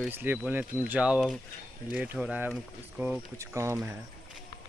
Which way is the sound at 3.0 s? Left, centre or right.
Right.